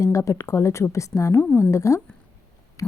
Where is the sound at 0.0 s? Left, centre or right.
Left.